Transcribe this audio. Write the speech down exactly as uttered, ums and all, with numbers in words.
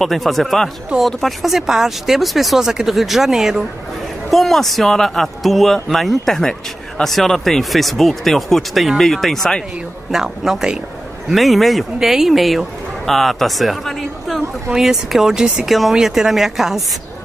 Podem fazer parte? Todo pode fazer parte. Temos pessoas aqui do Rio de Janeiro. Como a senhora atua na internet? A senhora tem Facebook, tem Orkut, tem e-mail, tem site? Não, não tenho. Nem e-mail? Nem e-mail. Ah, tá certo. Eu trabalhei tanto com isso que eu disse que eu não ia ter na minha casa.